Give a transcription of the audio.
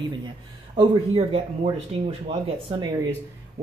Even yet. Over here, I've got more distinguishable. I've got some areas.